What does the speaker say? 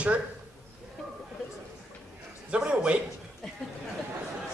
Shirt? Is everybody awake?